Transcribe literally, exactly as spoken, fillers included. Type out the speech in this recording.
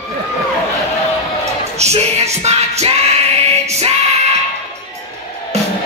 She is my Jane.